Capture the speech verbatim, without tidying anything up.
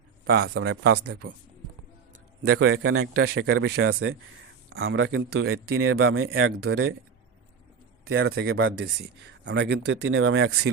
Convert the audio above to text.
পাঁচ, আমরা পাঁচ দেখবো। দেখো, এখানে একটা শেখার বিষয় আছে। আমরা কিন্তু এই তিনের বামে এক ধরে তেরো থেকে বাদ দিয়েছি। আমরা কিন্তু তিনের বামে এক ছিল।